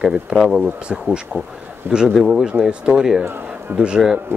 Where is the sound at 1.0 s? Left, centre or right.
Centre.